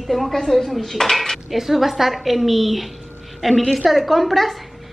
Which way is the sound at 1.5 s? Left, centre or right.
Centre.